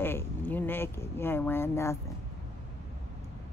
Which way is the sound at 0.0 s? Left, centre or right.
Centre.